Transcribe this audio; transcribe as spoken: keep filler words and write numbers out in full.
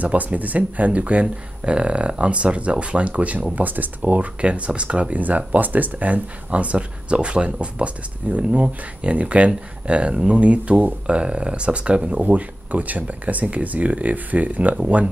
The Passmedicine, and you can uh, answer the offline question of Pastest, or can subscribe in the Pastest and answer the offline of Pastest. You know, and you can uh, no need to uh, subscribe in all question bank. I think is you if uh, one.